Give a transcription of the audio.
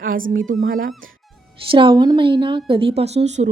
आज मी तुम्हाला श्रावण महिना कधीपासून सुरू